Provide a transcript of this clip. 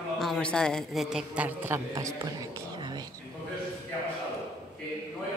Vamos a detectar trampas por aquí, a ver. Entonces, ¿qué ha pasado? Que no.